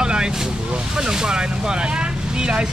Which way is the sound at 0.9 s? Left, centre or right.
Centre.